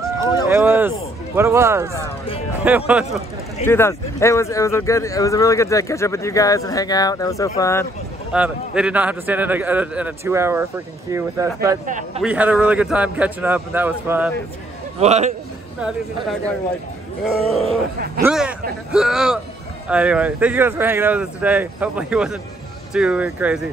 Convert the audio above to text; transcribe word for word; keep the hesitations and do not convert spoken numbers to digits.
It was what it was. It was two thousand. It was it was a good it was a really good to catch up with you guys and hang out. That was so fun. Um, they did not have to stand in a, in a, in a two-hour freaking queue with us, but we had a really good time catching up, and that was fun. What? Matthew's in the back going like, anyway, thank you guys for hanging out with us today. Hopefully it wasn't too crazy.